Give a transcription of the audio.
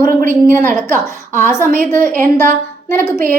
കൂടി ഇങ്ങനെ നടക്കുക. ആ സമയത്ത് എന്താ നിനക്ക്?